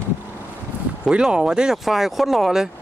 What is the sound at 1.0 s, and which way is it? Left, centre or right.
Speech, centre.